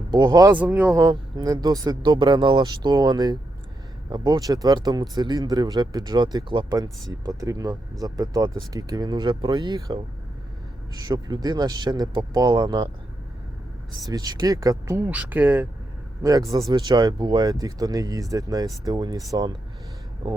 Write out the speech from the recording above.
Бо газ в нього не досить добре налаштований, або в четвертому циліндрі вже піджаті клапанці. Потрібно запитати, скільки він вже проїхав, щоб людина ще не попала на свічки, катушки. Ну, як зазвичай буває ті, хто не їздять на СТО Nissan.